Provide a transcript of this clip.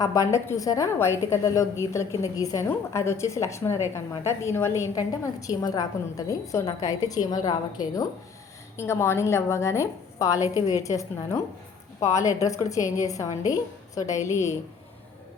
ఆ బండకు చూసారా, వైట్ కలర్లో గీతల కింద గీసాను, అది వచ్చేసి లక్ష్మణ రేఖ అనమాట. దీనివల్ల ఏంటంటే మనకి చీమలు రాకుండా ఉంటుంది. సో నాకైతే చీమలు రావట్లేదు. ఇంకా మార్నింగ్ అవ్వగానే పాలు అయితే వేడి చేస్తున్నాను. పాలు అడ్రస్ కూడా చేంజ్ చేస్తామండి. So daily.